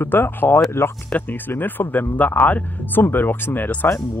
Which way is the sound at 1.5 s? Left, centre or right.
Left.